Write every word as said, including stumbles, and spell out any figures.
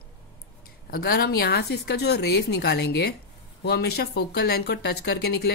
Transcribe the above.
अगर हम यहाँ से इसका जो रेज निकालेंगे वो हमेशा फोकल लेंथ को टच करके निकलेगा।